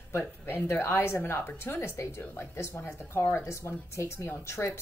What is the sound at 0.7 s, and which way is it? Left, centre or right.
Speech, left.